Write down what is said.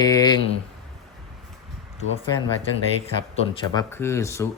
ลง ตัวแฟนว่าจังใดครับต้นฉบับคือสุ